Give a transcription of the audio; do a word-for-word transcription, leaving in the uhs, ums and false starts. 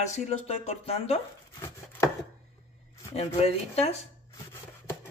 Así lo estoy cortando en rueditas.